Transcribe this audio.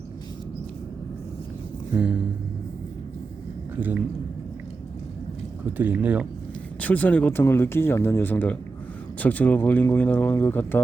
그런 것들이 있네요. 출산의 고통을 느끼지 않는 여성들. 척추로 볼링공이 날아오는 것 같다.